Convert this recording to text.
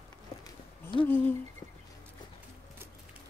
Mimi.